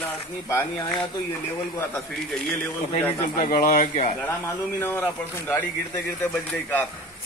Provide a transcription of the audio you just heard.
आदमी पानी आया तो ये लेवल को आता, सीढ़ी का ये लेवल को जाता। चलता गड़ा है क्या? गड़ा मालूम ही ना हो रहा। परसों गाड़ी गिरते गिरते बच गई कार।